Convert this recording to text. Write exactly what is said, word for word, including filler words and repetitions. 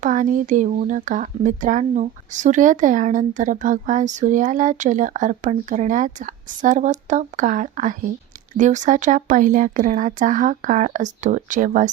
पाणी देऊ नका. मित्रांनो, सूर्योदयानंतर भगवान सूर्याला जल अर्पण करण्याचा सर्वोत्तम काळ आहे. दिवसाच्या पहिल्या किरणाचा हा काळ असतो, जेव्हा.